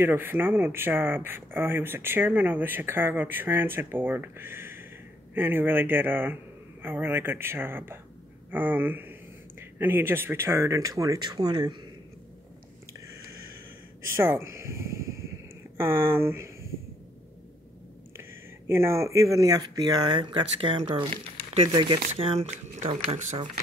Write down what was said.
Did a phenomenal job. He was a chairman of the Chicago Transit Board, and he really did a really good job. And he just retired in 2020. So, you know, even the FBI got scammed, or did they get scammed? Don't think so.